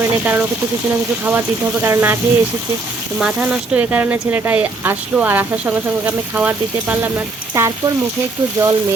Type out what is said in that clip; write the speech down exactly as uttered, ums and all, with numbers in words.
কারণ ওকে তো কিছু না কিছু খাবার দিতে হবে, কারণ না খেয়ে এসেছে। তো মাথা নষ্ট এ কারণে ছেলেটা আসলো, আর আসার সঙ্গে সঙ্গে আমি খাবার দিতে পারলাম না। তারপর মুখে একটু জল।